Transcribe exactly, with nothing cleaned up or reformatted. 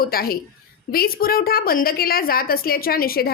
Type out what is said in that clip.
होत आहे. वीज पुरवठा बंद केला जात असल्याच्या निषेधा.